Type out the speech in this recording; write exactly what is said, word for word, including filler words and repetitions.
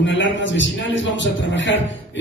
Alarmas vecinales, vamos a trabajar.